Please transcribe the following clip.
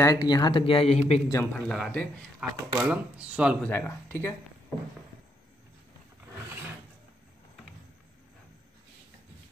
Direct यहाँ तक गया, यहीं पे एक जम्पर लगा दें, आपका प्रॉब्लम सॉल्व हो जाएगा, ठीक है।